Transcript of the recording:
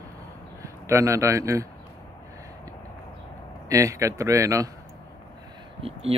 Tänään täytyy ehkä treenaa.